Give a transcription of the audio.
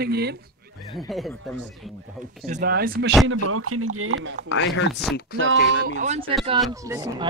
Again? Is the machine broken? Is the ice machine broken again? I heard some clucking. That means No, one second. Let me.